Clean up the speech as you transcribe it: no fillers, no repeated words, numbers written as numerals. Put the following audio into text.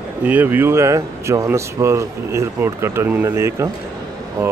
ये व्यू है Johannesburg airport का टर्मिनल ए का।